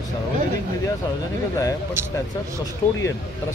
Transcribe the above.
सार्वजनिक निधी हा सार्वजनिकच आहे, पण त्याचं कस्टोडियन.